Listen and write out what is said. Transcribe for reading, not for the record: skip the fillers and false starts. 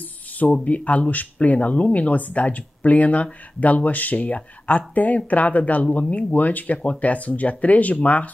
Sob a luz plena, a luminosidade plena da lua cheia, até a entrada da lua minguante, que acontece no dia 3 de março.